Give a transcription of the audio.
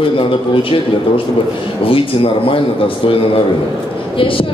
Надо получать для того, чтобы выйти нормально, достойно на рынок. Я еще